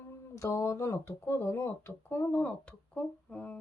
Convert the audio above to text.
너는 어떻고, 너는 어떻고, 너는 어떻고.